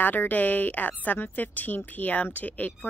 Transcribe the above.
Saturday at 7:15 p.m. to 8:45